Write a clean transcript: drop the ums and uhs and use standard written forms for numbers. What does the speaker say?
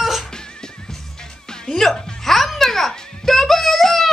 No, hamburger! The burger!